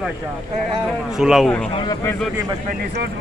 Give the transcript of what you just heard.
Sulla 1.